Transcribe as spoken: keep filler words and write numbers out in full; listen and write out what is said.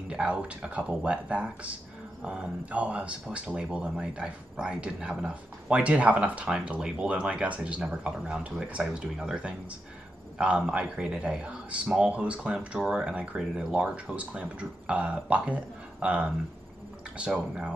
Out a couple wet vacs. Um, oh, I was supposed to label them. I, I, I didn't have enough. Well, I did have enough time to label them, I guess. I just never got around to it because I was doing other things. Um, I created a small hose clamp drawer and I created a large hose clamp uh, bucket. Um, so now